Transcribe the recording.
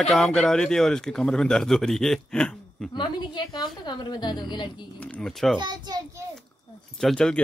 काम करा रही थी और इसके कमर में दर्द हो रही है। मम्मी ने किया काम तो कमर में दर्द हो गई लड़की की। अच्छा, चल चल के।